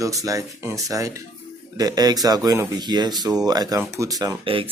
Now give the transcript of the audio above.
Looks like inside. The eggs are going to be here, so I can put some eggs.